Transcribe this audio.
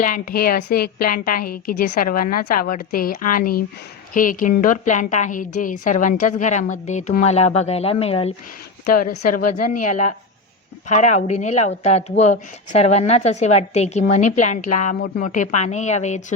Plant हे असे एक प्लांट आहे की जे सर्वांनाच आवडते आणि हे एक इंडोर प्लांट आहे जे सर्वांच्याच घरामध्ये तुम्हाला बघायला मिळेल. तर सर्वजण याला फार आवडीने लावतात व सर्वांनाच असे वाटते की मनी प्लांटला मोठमोठे पाने यावेत.